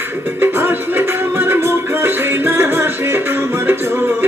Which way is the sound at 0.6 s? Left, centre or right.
Right.